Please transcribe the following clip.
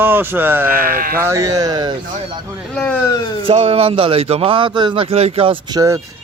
Proszę, ta jest. Całe Mandalay to ma, to jest naklejka sprzed.